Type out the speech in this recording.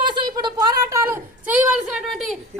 కోసం ఇప్పుడు పోరాటాలు చేయవలసినటువంటి.